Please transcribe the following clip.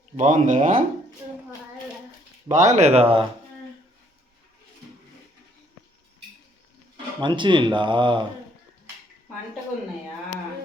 బాగుందా? బాగలేదా? మంచినీళ్ళా? మంటగున్నాయా?